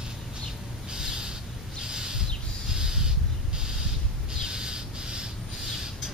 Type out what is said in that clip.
(no speech)